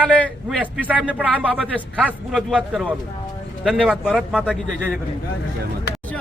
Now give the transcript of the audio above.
હું એસપી સાહેબને પણ આ બાબતે ખાસ રજૂઆત કરવાનું. ધન્યવાદ. ભારત માતા કી જય. જય જય.